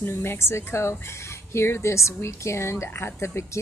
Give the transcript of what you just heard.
New Mexico, here this weekend at the beginning.